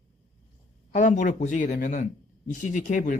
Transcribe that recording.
하단부를 보시게 되면은 ECG 케이블.